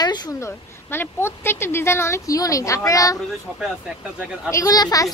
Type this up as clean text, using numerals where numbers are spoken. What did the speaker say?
আরো সুন্দর, মানে প্রত্যেকটা ডিজাইন অনেক ইউনিক। আপনারা শপে আছে একটা জায়গায় এগুলো ফার্স্ট।